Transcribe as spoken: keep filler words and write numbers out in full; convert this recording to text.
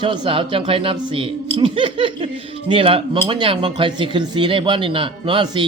โชว์สาวจังค่อยนับสี่ นี่ละมองมันยางมองคอยสิขึ้นสีได้บ่นี่นะเนาะสี